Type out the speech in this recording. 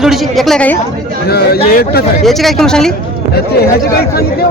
जोडीची एकला काय? एकटंच आहे. याची काय किंमत सांगली? ह्याचे काही सांगितले.